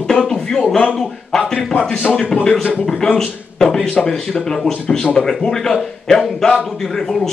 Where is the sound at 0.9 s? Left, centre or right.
Centre.